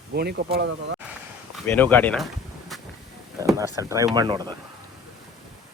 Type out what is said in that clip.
ಗೋಣಿ ಕೊಪ್ಪಳ. ವೆನು ಗಾಡಿನ last drive ಮಾಡಿ ನೋಡ್ದೆ.